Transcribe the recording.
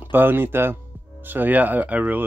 Ponyta. So yeah, I really